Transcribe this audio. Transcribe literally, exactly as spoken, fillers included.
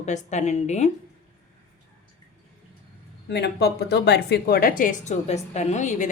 చూపిస్తానండి. మినప్పప్పుతో బర్ఫీ కూడా చేసి చూపిస్తాను. ఈ విధంగా.